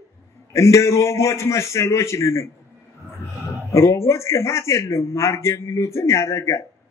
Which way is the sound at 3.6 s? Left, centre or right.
Left.